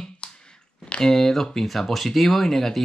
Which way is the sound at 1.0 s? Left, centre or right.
Centre.